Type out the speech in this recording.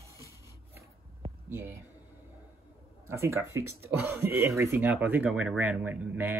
Yeah. I think I fixed everything up. I think I went around and went mad.